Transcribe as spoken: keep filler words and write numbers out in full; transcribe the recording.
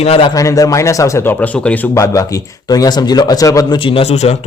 દાખલાની અંદર માઇનસ આવશે તો આપણે શું કરીશું? બાદબાકી. તો અહીંયા સમજી લો, અચળ પદનું ચિહ્ન શું છે?